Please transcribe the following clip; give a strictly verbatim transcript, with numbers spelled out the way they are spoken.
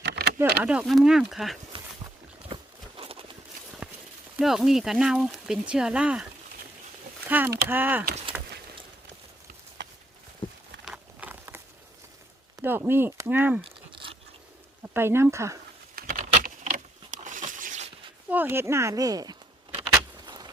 เลือกเอาดอกงามๆค่ะ ดอกนี่ก็เน่าเป็นเชื้อรา ข้ามค่ะ ดอกนี่งาม เอาไปน้ำค่ะ โอ้เห็ดหน้าเล่